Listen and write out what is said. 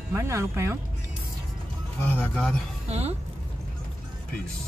Man, nah look at you. Father God. Peace.